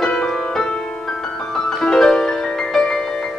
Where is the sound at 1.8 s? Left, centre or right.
Centre.